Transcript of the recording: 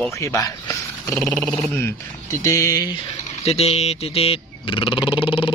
โอเคป่ะ ตีตี ตีตีตีตี